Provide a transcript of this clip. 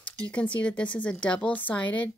You can see that this is a double-sided